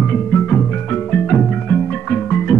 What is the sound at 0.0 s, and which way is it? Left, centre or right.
Music, left.